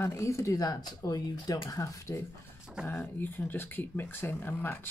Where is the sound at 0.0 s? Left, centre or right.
Left.